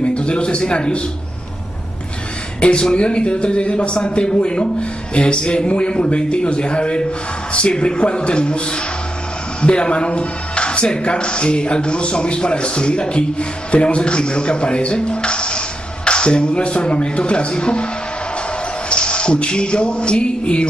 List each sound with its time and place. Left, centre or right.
0.0 s speech: left
2.6 s speech: left
18.9 s a sound: left